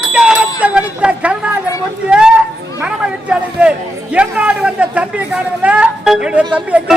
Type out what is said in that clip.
கொடுத்த கருணாகர மூர்த்தியே மனமகிழ்ச்சி அடைந்து என் நாடு வந்த தம்பியை காணவில்லை. என்னுடைய தம்பி எங்கே?